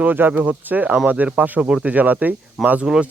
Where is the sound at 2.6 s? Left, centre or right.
Centre.